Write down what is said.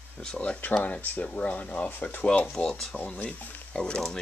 There's electronics that run off of 12 volts only. I would only